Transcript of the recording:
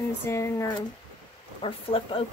In or flip open.